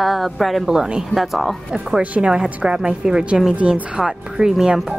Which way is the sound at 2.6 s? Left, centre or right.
Centre.